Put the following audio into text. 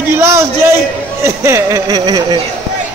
You lost, Jay.